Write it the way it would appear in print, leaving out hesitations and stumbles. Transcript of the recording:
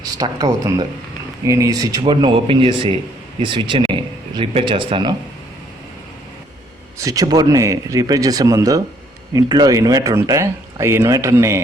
Stuck అవుతుంది. నేను ఈ స్విచ్ బోర్డును ఓపెన్ చేసి ఈ స్విచ్ని రిపేర్ చేస్తాను. స్విచ్ బోర్డుని రిపేర్ చేసే ముందు ఇంట్లో ఇన్వర్టర్ ఉంటే ఆ ఇన్వర్టర్ని